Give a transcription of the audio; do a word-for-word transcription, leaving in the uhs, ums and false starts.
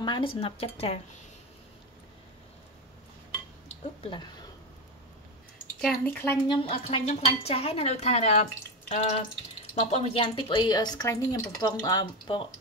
មកនេះសំណប់ចិត្តចាអ៊ុបឡាចានេះខ្លាញ់ខ្ញុំខ្លាញ់ខ្ញុំខ្លាញ់ចាស់ហើយណាដូចថាអឺបងប្អូនមួយយ៉ាងតិចព្រោះអីខ្លាញ់នេះខ្ញុំកំពុង។